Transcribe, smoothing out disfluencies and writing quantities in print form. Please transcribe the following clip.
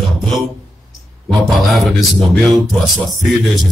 Jordão, com a palavra nesse momento, a sua filha.